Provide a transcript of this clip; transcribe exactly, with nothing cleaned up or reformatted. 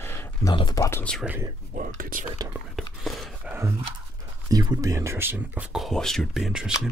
None of the buttons really work. It's very temperamental. Um, you would be interested, of course you'd be interested.